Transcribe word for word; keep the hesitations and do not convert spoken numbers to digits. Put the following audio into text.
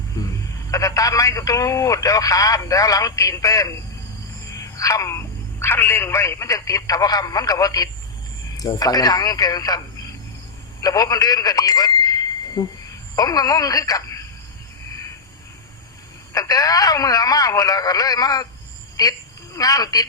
อืม ก็สตาร์ทไม้ก็ตูดแล้วขาแล้วหลังตีนเป็น ค้ำคันเร่งไว้มันจะติดถ้าบ่ค้ำมันก็บ่ติด เดี๋ยวฟัง มันเป็นหยังเป็นจั่งซั่น ระบบมันอื่นก็ดีเบิด ผมก็งงคือกัน ตั้งแต่เอามือเอามาพุ่นละก็เลยมา ติดงานติด